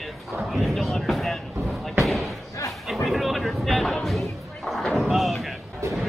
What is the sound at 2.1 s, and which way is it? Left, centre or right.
Slam, centre.